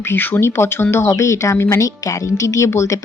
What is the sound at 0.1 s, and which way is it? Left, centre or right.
Speech, left.